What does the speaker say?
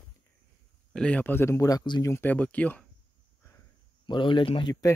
Olha aí, rapaziada, um buracozinho de um peba aqui, ó. Bora olhar de mais de perto.